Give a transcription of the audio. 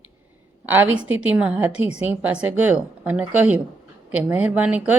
આવી સ્થિતિમાં હાથી સિંહ પાસે ગયો અને કહ્યું કે મહેરબાની કરી.